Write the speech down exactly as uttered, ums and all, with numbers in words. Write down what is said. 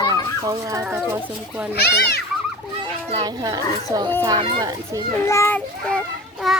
ของหลายก็พอสมควรเลยพี่น้อง หลายหาดสองสามหาดสี่หาด.